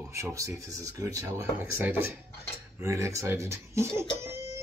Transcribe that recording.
Shall we see if this is good, shall we? I'm excited. Really excited.